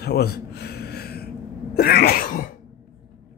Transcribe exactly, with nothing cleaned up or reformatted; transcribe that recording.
That was.